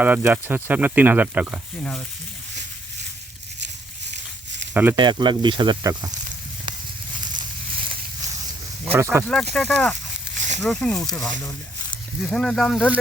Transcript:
বাজার যাচ্ছে হচ্ছে আপনার 3000 টাকা। 3000 টাকা। তাহলে 1,20,000 টাকা খরচ। 1 লাখ টাকা রসুন উঠে ভালো হলে, বিছনের দাম ধরলে।